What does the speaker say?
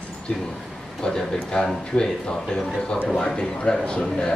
ซึ่งก็จะเป็นการช่วยต่อเติมและก็ถวายเป็นพระกุศลแด่